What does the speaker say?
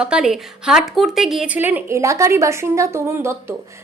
সকালে হাট করতে গিয়েছিলেন এলাকারই বাসিন্দা তরুণ দত্ত।